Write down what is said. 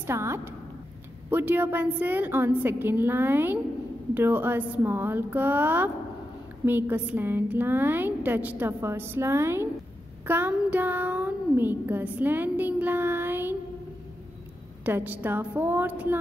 Start. Put your pencil on second line, draw a small curve, make a slant line, touch the first line, come down, make a slanting line, touch the fourth line.